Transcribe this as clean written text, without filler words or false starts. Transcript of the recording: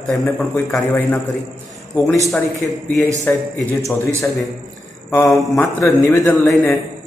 એમણે પણ કોઈ કાર્યવાહી ન કરી. 19 તારીખે પીઆઈ સાહેબ એ જે ચૌધરી સાહેબે માત્ર નિવેદન લઈને.